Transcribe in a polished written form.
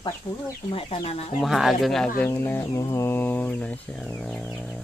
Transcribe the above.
40 kumaha tanana. Kumaha ageng-agengna, muhun, masyaallah.